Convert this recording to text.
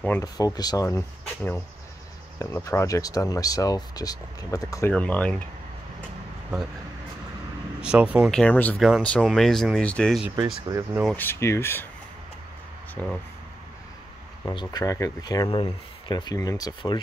Wanted to focus on, you know, getting the projects done myself, just with a clear mind. But cell phone cameras have gotten so amazing these days, you basically have no excuse. So might as well crack out the camera and get a few minutes of footage.